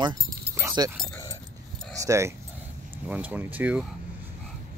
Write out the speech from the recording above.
More. Sit. Stay. 122.